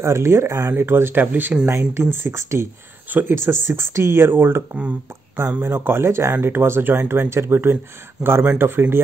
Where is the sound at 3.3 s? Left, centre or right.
Right.